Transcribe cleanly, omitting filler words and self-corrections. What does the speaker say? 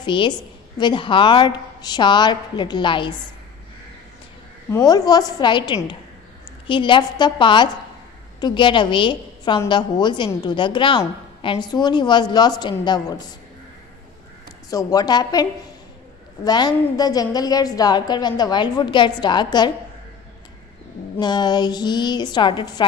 Face with hard, sharp little eyes. Mole was frightened. He left the path to get away from the holes into the ground, and soon he was lost in the woods. So what happened? When the jungle gets darker, when the wild wood gets darker, he started